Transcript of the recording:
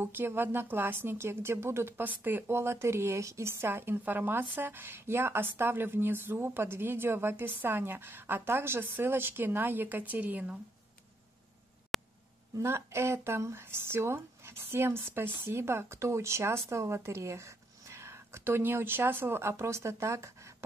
В Одноклассники, где будут посты о лотереях и вся информация, я оставлю внизу под видео в описании, а также ссылочки на Екатерину. На этом все. Всем спасибо, кто участвовал в лотереях, кто не участвовал, а просто так.